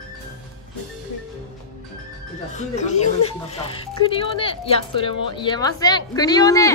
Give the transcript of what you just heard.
じゃあ、クリオネ。クリオネ。いや、それも言えません。クリオネ。